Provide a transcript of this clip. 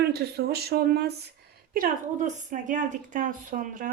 Görüntüsü hoş olmaz. Biraz odasına geldikten sonra.